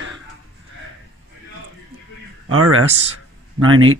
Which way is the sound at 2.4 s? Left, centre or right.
Right.